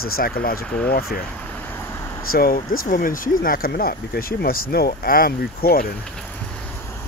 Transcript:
Psychological warfare. So this woman, she's not coming up because she must know I'm recording.